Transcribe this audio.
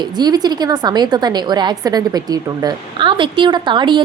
ജീവിച്ചിരിക്കുന്ന സമയത്ത് തന്നെ ഒരു ആക്സിഡന്റ് പറ്റിയിട്ടുണ്ട്. ആ വ്യക്തിയുടെ താടിയെല്ല്.